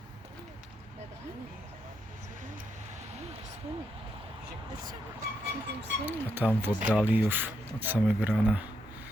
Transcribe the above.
A tam w oddali już od samego rana.